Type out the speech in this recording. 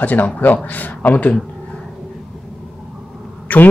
하진 않고요. 아무튼.